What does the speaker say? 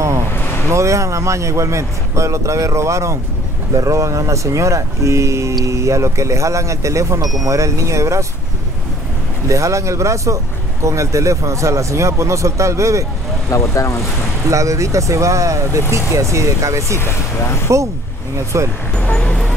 No dejan la maña igualmente. No, la otra vez robaron, le roban a una señora y a lo que le jalan el teléfono, como era el niño de brazo, le jalan el brazo con el teléfono, o sea, la señora por no soltar al bebé, la botaron al suelo. La bebita se va de pique así, de cabecita, ¡pum! En el suelo.